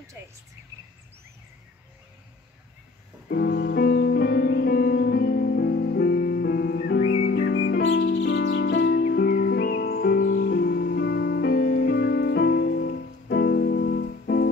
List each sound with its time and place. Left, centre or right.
3.3 s music: left